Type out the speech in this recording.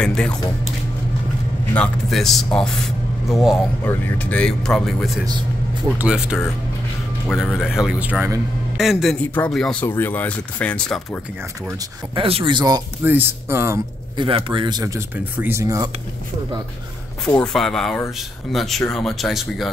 Pendejo knocked this off the wall earlier today, probably with his forklift or whatever the hell he was driving. And then he probably also realized that the fan stopped working afterwards. As a result, these evaporators have just been freezing up for about 4 or 5 hours. I'm not sure how much ice we got.